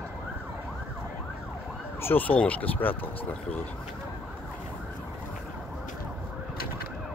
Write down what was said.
Все, солнышко спряталось нахуй.